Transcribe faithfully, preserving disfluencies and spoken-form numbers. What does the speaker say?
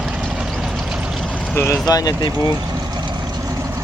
Дуже зайнятий був.